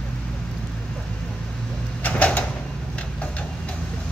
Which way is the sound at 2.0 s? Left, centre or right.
Left.